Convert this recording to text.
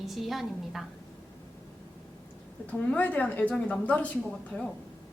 이시현입니다. 덕로에 대한 애정이 남다르신 것 같아요.